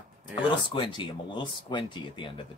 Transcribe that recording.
A little squinty. I'm a little squinty at the end of the